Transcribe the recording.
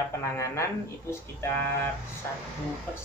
Penanganan itu sekitar 1%